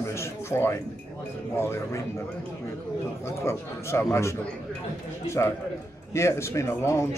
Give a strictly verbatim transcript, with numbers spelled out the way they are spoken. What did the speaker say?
Was crying while they were reading the, the, the quilt. It was so emotional. So, yeah, it's been a long